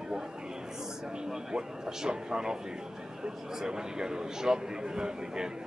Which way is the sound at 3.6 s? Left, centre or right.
Centre.